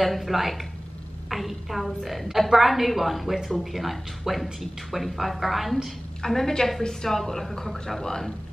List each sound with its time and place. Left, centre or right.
0.0 s speech: centre
6.2 s speech: centre